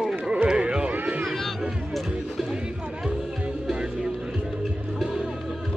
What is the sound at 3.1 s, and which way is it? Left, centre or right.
Music, centre.